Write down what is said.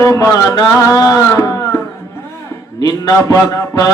ಮನ ನಿನ್ನ ಭಕ್ತ.